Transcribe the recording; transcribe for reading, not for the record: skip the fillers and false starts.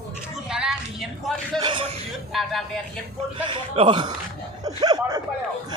อยู่ตารางนี่เห็นคออยู่เทิงรถยืนตากแดดเห็นคออยู่เทิงรถ โอ้ พอลงไปแล้ว